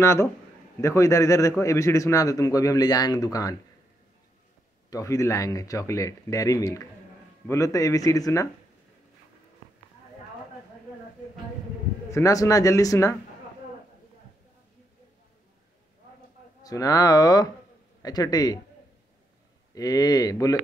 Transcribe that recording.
सुना दो, देखो इधर इधर देखो, ABCD सुना दो तुमको। अभी हम ले जाएंगे दुकान, टॉफी दिलाएंगे, chocolate, dairy milk. बोलो तो ABCD सुना, सुना सुना जल्दी सुना, सुनाओ। ए छोटी ए बोलो।